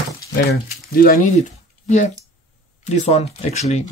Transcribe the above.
Anyway, did I need it? Yeah, this one actually.